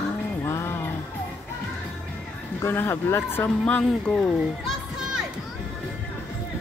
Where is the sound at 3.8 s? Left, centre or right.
Centre.